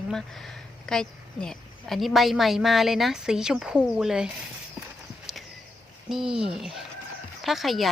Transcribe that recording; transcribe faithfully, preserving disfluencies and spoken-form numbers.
มาก ใกล้เนี่ย อันนี้ใบใหม่มาเลยนะ สีชมพูเลย นี่ ถ้าขยาย